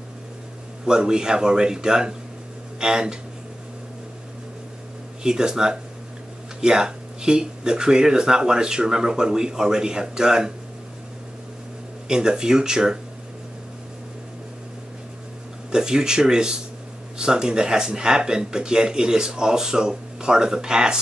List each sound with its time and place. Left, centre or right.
0.8 s speech: centre
5.2 s speech: centre
12.1 s speech: centre
15.7 s speech: centre